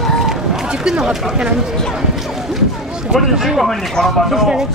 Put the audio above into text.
塾の発表って何？ 5時15分にこの場所を。